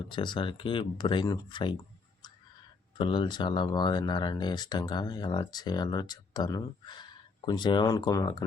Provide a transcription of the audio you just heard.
వచ్చేసరికి brain fry. పిల్లలు చాలా బాగా తిన్నారండి ఇష్టంగా. ఎలా చేయాలో చెప్తాను, కొంచెం ఏమనుకోమాకండి.